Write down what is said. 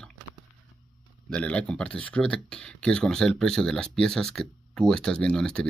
Dale like, comparte, suscríbete. ¿Quieres conocer el precio de las piezas que tú estás viendo en este video?